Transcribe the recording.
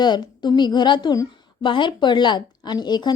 जर तुम्ही घरातून बाहेर पडलात आणि एखाद्या.